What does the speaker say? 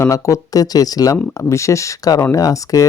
করতে চেয়েছিলাম, বিশেষ কারণে আজকে।